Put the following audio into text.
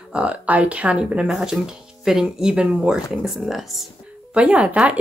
I can't even imagine fitting even more things in this. But yeah, that